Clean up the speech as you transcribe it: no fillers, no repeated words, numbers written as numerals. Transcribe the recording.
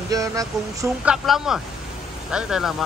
Chứ nó cũng xuống cấp lắm rồi. Đấy, đây là mặt.